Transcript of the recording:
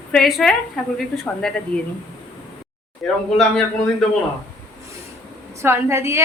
Fresh হয়ে ঠাকুরকে একটু সন্ধ্যাটা দিয়ে নিই। এরকম করলে আমি আর কোনোদিন দেবো না। সন্ধ্যা দিয়ে।